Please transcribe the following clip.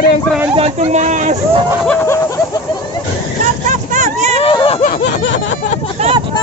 Ada yang serangan jantung, Mas. Stop, stop, stop ya. Stop.